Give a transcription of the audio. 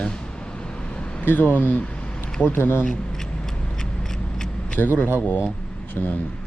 기존 볼트는 제거를 하고 저는.